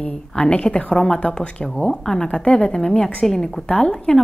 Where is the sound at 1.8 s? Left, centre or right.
Centre.